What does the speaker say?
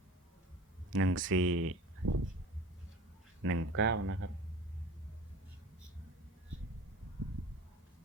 14 19นะครับ